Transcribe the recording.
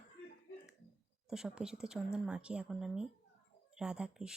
তো সব কিছুতে চন্দন মাখিয়ে এখন আমি রাধা কৃষ্ণ।